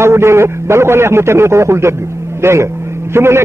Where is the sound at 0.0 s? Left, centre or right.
Right.